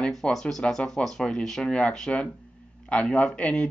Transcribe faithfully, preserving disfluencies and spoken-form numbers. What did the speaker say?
Phosphate, so that's a phosphorylation reaction. And you have N A D.